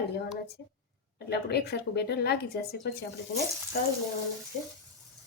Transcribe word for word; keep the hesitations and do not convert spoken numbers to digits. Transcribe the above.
લેવાના છે, એટલે આપણું એક સરખું બેટર લાગી જશે. પછી આપણે તેને તળી લેવાના છે.